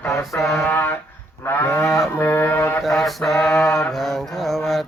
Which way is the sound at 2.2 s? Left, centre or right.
Left.